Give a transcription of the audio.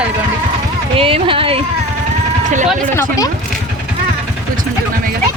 అదిగోండి. ఏం హాయ్ చెల్లె వాళ్ళు కూడా వచ్చిండ్రు. కూర్చుంటున్నాం ఇక.